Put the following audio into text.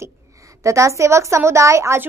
તથા સેવક સમુદાય આજુ.